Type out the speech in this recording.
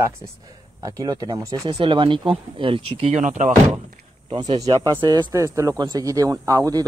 Access. Aquí lo tenemos, ese es el abanico, el chiquillo no trabajaba. Entonces ya pasé este lo conseguí de un Audi.